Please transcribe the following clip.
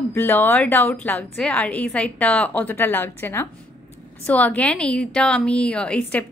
Blurred out লাগছে, আর এই সাইডটা অতটা লাগছে না। সো আগেন এইটা আমি এই স্টেপ।